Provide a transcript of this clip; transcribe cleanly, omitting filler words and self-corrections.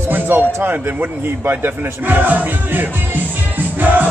Wins all the time, then wouldn't he, by definition, be able to beat you?